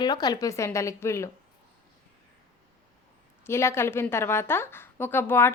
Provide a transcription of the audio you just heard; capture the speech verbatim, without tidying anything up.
కలిపేసేయండి ఆ లిక్విడ్లో. ఇలా కలిపిన తర్వాత ఒక బాటిల్.